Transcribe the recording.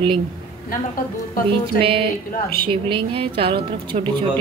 बीच में शिवलिंग है, चारों तरफ छोटे छोटे।